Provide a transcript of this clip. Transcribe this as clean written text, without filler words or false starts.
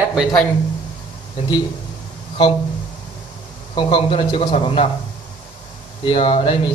S7 thanh hiển thị 0 0 0, tức là chưa có sản phẩm nào. Thì ở đây mình.